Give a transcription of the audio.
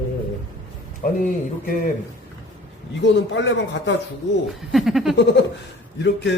아니, 이렇게 이거는 빨래방 갖다 주고 이렇게.